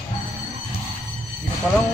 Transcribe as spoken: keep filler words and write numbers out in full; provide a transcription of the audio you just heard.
Dito pa lang.